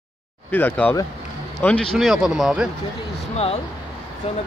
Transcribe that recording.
Bir dakika abi. Önce şunu yapalım abi. İlk önce ismi al. Sonra.